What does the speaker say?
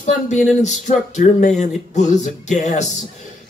Fun being an instructor, man, it was a gas.